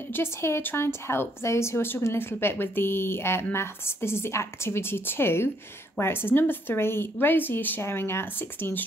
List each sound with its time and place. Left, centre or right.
0.1 s a woman's voice: left